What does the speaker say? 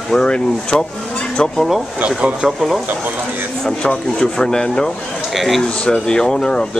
We're in Topolo. Is it called Topolo? Topolo, yes. I'm talking to Fernando. Okay. He's the owner of